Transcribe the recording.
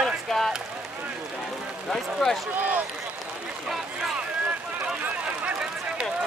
Scott. Nice pressure, man.